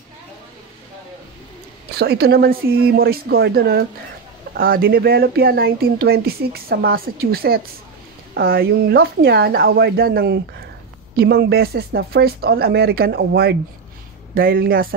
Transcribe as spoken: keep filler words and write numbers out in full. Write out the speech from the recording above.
So ito naman si Maurice Gordon, ano, uh, dinevelop yan nineteen twenty-six sa Massachusetts. Uh, yung loft niya na-awardan ng limang beses na First All-American Award dahil nga sa